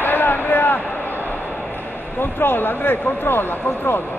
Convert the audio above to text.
Bella Andrea! Controlla Andrea, controlla, controlla.